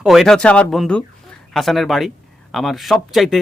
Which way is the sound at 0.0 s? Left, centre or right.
Centre.